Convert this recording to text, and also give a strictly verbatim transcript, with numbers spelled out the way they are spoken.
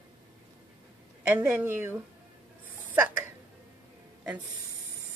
And then you suck and